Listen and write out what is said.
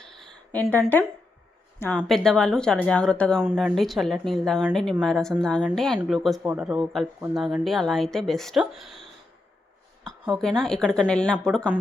ఏంటంటే పెద్దవాళ్ళు చాలా జాగ్రత్తగా ఉండండి, చల్లటి నీళ్ళు తాగండి, నిమ్మరసం తాగండి and glucose powder కలుపుకొని తాగండి. అలా అయితే బెస్ట్. ఓకేనా? ఎక్కడికైనా వెళ్ళినప్పుడు.